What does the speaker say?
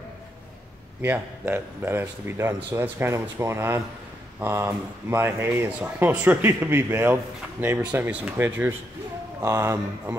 Yeah, that has to be done. So that's kind of what's going on. My hay is almost ready to be baled. Neighbor sent me some pictures. I'm